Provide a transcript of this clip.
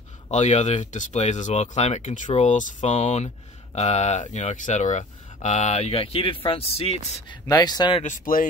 All the other displays as well, climate controls, phone, you know, etc. You got heated front seats, nice center display.